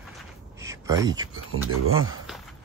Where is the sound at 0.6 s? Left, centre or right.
Centre.